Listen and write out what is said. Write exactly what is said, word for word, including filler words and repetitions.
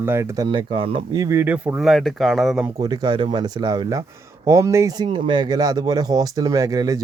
ഫുള്ളായിട്ട് തന്നെ കാണണം. ഈ വീഡിയോ ഫുള്ളായിട്ട് കാണാതെ നമുക്കൊരു കാര്യം മനസ്സിലാവില്ല. ഹോം നേഴ്സിംഗ് മേഖല, അതുപോലെ ഹോസ്റ്റൽ മേഖലയിലെ.